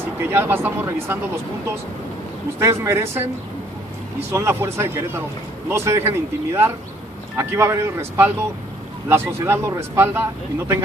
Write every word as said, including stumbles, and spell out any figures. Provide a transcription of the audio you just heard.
Y que ya estamos revisando los puntos. Ustedes merecen y son la fuerza de Querétaro. No se dejen intimidar. Aquí va a haber el respaldo, la sociedad lo respalda y no tengan.